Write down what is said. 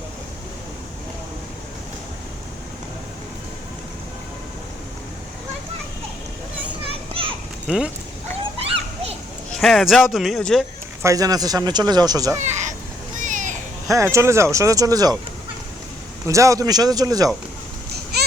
হুম, হ্যাঁ যাও তুমি, ওই যে ফাইজান আছে সামনে, চলে যাও সোজা। হ্যাঁ চলে যাও, সোজা চলে যাও, যাও তুমি সোজা চলে যাও।